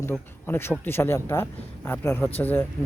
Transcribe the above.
কিন্তু অনেক শক্তিশালী একটা আপনার হচ্ছে যে।